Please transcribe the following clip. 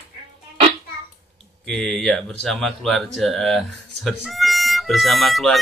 Oke, ya, bersama keluarga, sorry, bersama keluarga.